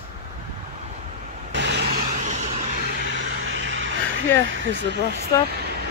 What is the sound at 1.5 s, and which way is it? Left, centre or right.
Vehicle, right.